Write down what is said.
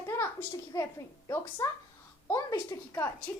Dakikadan 60 dakika yapın. Yoksa 15 dakika çek.